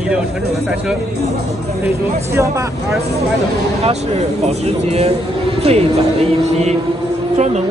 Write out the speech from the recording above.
一辆传统的赛车，可以说718 RS Spyder，它是保时捷最早的一批专门。